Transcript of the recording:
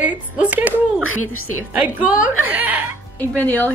Dat is kei cool. 1,70 meter. Ik ook. Ik ben heel